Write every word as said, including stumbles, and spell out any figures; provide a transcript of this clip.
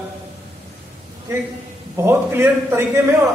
कि बहुत क्लियर तरीके में और।